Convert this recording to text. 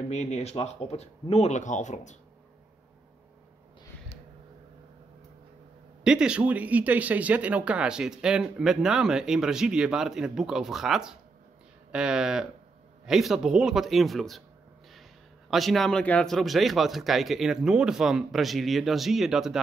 Meer neerslag op het noordelijk halfrond. Dit is hoe de ITCZ in elkaar zit. En met name in Brazilië, waar het in het boek over gaat, heeft dat behoorlijk wat invloed. Als je namelijk naar het tropisch regenwoud gaat kijken in het noorden van Brazilië, dan zie je dat het daar